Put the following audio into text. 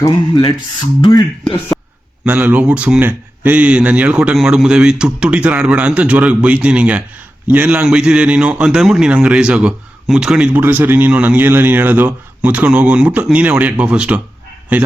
Come, let's do it. ನಾನು ಅಲ್ಲಿ ಹೋಗ್ಬಿಟ್ಟು ಸುಮ್ಮನೆ, ಏಯ್, ನಾನು ಹೇಳ್ಕೊಟ್ಟಂಗೆ ಮಾಡು ಮುದೇವಿ, ತುಟ್ ತುಟಿ ಥರ ಆಡಬೇಡ ಅಂತ ಜೋರಾಗಿ ಬೈತೀನಿ ನಿಂಗೆ. ಏನ್ಲ ಹಂಗೆ ಬೈತಿದ್ಯಾ ನೀನು ಅಂತ ಅಂದ್ಬಿಟ್ಟು ನೀನು ಹಂಗೆ ರೇಸ್ ಆಗು. ಮುಚ್ಕೊಂಡು ಇದ್ಬಿಟ್ರೆ ಸರಿ, ನೀನು ನನಗೇಲ್ಲ ನೀನು ಹೇಳೋದು, ಮುಚ್ಕೊಂಡು ಹೋಗು ಅಂದ್ಬಿಟ್ಟು ನೀನೇ ಹೊಡಿಯಕ್ಕೆ ಬಾ ಫಸ್ಟು. ಆಯ್ತಾ?